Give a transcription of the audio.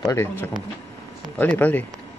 빨리, 잠깐만. 빨리, 빨리.